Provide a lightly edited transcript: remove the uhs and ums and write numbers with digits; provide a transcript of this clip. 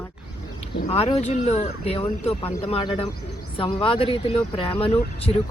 ఆ రోజుల్లో దేవునితో పంతమాడడం, సంవాద రీతిలో ప్రేమను.